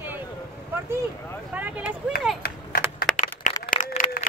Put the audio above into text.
Por ti, para que les cuide.